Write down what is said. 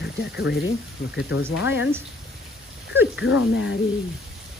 They're decorating. Look at those lions. Good girl, Maddie.